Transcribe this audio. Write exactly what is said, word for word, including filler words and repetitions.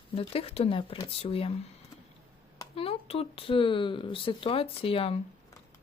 До тих, хто не працює. Ну, тут е, ситуація.